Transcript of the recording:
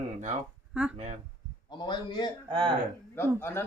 เอา ฮะ แม่น เอามาไว้ตรงนี้ แล้วอันนั้น